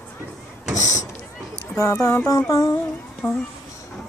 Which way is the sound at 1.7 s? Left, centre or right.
Left.